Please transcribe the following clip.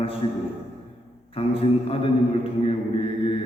하시고 당신 아드님을 통해 우리에게.